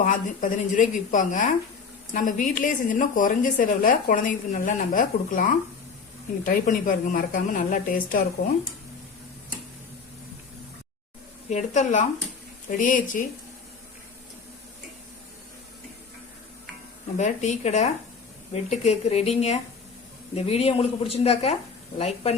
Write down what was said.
15 ரூபாய்க்கு விற்பாங்க. நம்ம வீட்டிலேயே செஞ்சோம்னா குறைஞ்ச செலவில் குழந்தைங்களுக்கு நல்லா நம்ம கொடுக்கலாம். நீங்கள் ட்ரை பண்ணி பாருங்கள், மறக்காமல். நல்லா டேஸ்ட்டாக இருக்கும். எடுத்துடலாம், ரெடி ஆயிடுச்சு. நம்ம டீ கடை வெட்டு கேக்கு ரெடிங்க. இந்த வீடியோ உங்களுக்கு பிடிச்சிருந்தாக்கா லைக் பண்ணு.